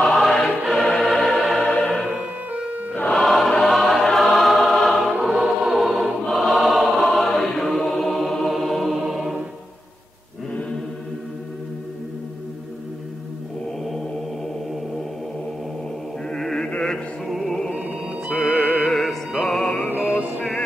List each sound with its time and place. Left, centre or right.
0.0 s choir: centre
1.7 s music: centre
2.0 s music: right
3.1 s choir: centre
8.9 s music: centre
13.8 s mantra: centre
16.3 s chant: centre
16.6 s music: centre
17.3 s music: centre